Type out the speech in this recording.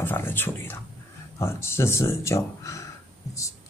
法来处理它，啊，这是叫。